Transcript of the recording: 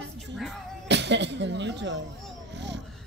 New toy.